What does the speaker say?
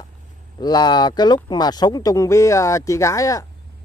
Là cái lúc mà sống chung với chị gái á.